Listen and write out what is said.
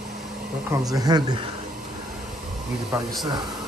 That comes in handy when you're by yourself.